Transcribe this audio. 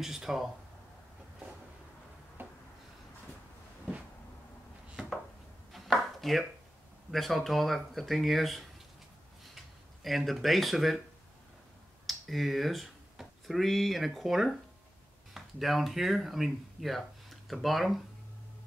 Inches tall. Yep, that's how tall that thing is. And the base of it is 3 1/4 down here. I mean, yeah, the bottom.